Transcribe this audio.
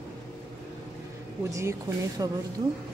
ودي كنافة برضو.